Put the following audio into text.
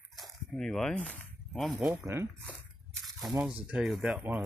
Anyway, I'm walking. I might as well tell you about one of